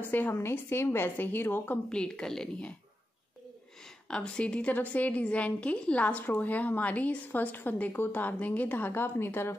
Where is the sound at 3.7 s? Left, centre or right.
Centre.